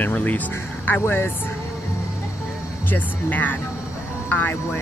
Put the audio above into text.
And released. I was just mad. I